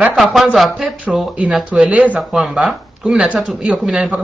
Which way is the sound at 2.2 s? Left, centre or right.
Centre.